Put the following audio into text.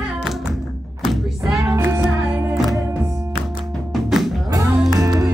Resettle to silence.